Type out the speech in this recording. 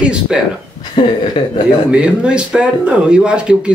Espera. Eu mesmo não espero, não. Eu acho que o que